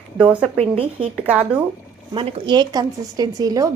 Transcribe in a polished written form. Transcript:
దోశ పిండి హీట్ కాదు. మనకు ఏ కన్సిస్టెన్సీలో